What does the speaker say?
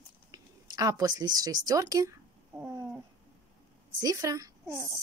А после шестерки цифра.